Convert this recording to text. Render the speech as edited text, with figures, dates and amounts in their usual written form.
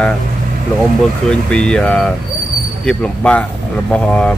លោកអ៊ំមើលឃើញពីភាពលំបាករបស់